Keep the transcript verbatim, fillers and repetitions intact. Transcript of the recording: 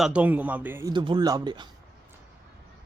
தொங்கும் அப்படியே. இது ஃபுல்லாக அப்படியே.